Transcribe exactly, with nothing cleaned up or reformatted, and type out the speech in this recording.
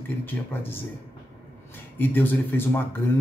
Que ele tinha para dizer. E Deus, ele fez uma grande